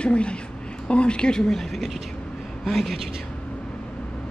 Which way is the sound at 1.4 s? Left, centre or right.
Centre.